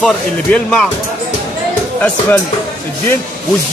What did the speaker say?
اللي بيلمع أسفل الديل.